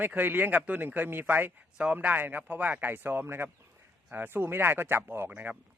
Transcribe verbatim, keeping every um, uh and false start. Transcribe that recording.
ไม่เคยเลี้ยงกับตัวหนึ่งเคยมีไฟซ้อมได้นะครับ เพราะว่าไก่ซ้อมนะครับ เอ่อสู้ไม่ได้ก็จับออกนะครับ